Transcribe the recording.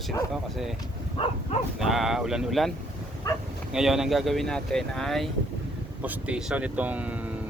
Ito kasi na ulan-ulan. Ngayon, ang gagawin natin ay pustiso nitong.